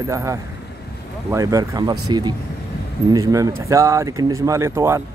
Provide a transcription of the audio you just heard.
ها الله يبارك في عمر سيدي. النجمة من تحت، هذيك النجمة l'étoile.